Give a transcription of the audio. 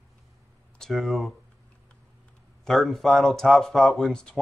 2. Third and final top spot wins